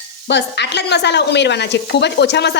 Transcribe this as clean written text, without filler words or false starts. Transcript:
બસ આટલા જ મસાલા ઉમેરવાના છે, ખૂબ જ ઓછા મસાલા.